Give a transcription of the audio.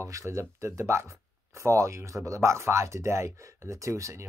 Obviously, the back four usually, but the back five today, and the two sitting in